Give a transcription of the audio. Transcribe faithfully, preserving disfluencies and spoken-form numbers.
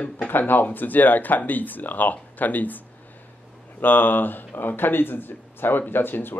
不看它，我们直接来看例子啊，哈，看例子。那呃，看例子才会比较清楚。